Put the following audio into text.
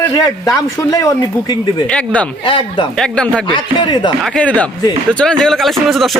Rate দাম শুনলেই অন্য বুকিং দিবে। একদম। একদম। একদম থাকবে। আখেরি দাম। আখেরি দাম। জি। তো চলেন, যেগুলো কালেকশন আছে দর্শক।